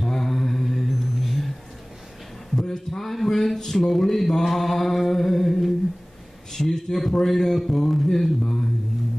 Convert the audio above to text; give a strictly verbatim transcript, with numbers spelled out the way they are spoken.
Time. But as time went slowly by, she still preyed upon his mind.